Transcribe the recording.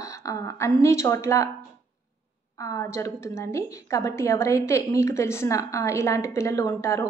అన్ని చోట్ల జరుగుతుందండి. కాబట్టి ఎవరైతే మీకు తెలిసిన ఇలాంటి పిల్లలు ఉంటారో.